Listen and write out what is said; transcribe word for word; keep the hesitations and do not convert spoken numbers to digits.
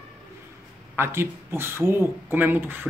Aqui pro sul, como é muito frio.